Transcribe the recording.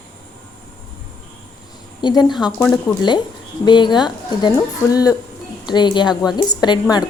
ಇದನ್ನು ಹಾಕೊಂಡ ಕೂಡಲೇ ಬೇಗ ಇದನ್ನು ಫುಲ್ ಟ್ರೇಗೆ ಆಗುವಾಗೆ ಸ್ಪ್ರೆಡ್.